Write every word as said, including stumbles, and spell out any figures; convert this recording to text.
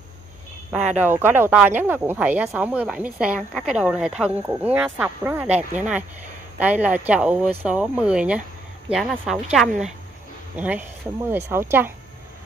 Và đồ có đầu to nhất là cũng phải sáu mươi bảy mươi xăng ti mét. Các cái đồ này thân cũng sọc rất là đẹp như thế này. Đây là chậu số mười nha, giá là sáu trăm này. Đấy, số mười sáu trăm.